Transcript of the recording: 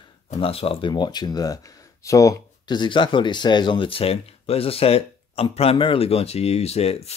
And that's what I've been watching there. So it does exactly what it says on the tin. But as I said, I'm primarily going to use it.